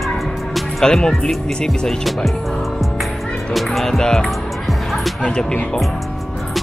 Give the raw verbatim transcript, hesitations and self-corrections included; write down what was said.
Kalian mau beli di sini bisa dicobain. Tuh, ini ada meja pingpong.